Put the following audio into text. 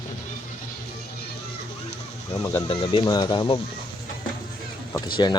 Magandang gabi mga kahamog. Pakishare na.